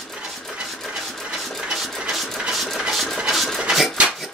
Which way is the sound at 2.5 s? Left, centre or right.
Centre.